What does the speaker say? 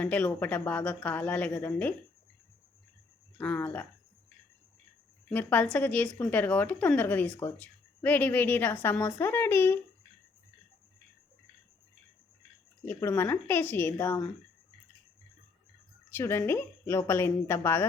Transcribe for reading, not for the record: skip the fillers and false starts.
అంటే లోపల బాగా కాలాలి కదండి. అలా మీరు పల్చగా చేసుకుంటారు కాబట్టి తొందరగా తీసుకోవచ్చు. వేడి వేడి సమోసా రెడీ. ఇప్పుడు మనం టేస్ట్ చేద్దాం. చూడండి లోపల ఎంత బాగా.